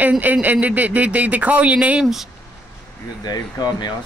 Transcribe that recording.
And they call you names? They called me all